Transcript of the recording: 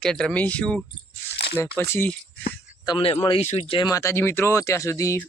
Cricket રમીશું ને પછી તમને મળીશું. જય માતાજી મિત્રો, ત્યાં સુધી.